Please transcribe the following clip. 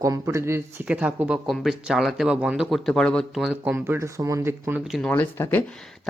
Computer যদি শিখে থাকো বা কম্পিউটার চালাতে বা বন্ধ করতে পারো বা তোমাদের কম্পিউটার সম্বন্ধে কোনো কিছু নলেজ থাকে।